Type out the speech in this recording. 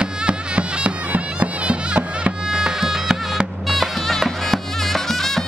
(no speech)